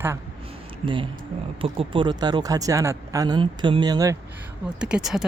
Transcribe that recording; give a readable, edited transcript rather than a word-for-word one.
네, 벚꽃 보러 따로 가지 않은 변명을 어떻게 찾아.